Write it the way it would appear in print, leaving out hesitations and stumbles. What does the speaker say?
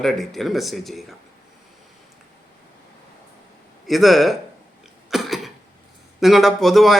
Detail message ചെയ്യുക. ഇത് നിങ്ങളുടെ പൊതുവായ.